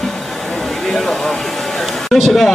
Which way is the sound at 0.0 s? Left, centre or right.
Centre.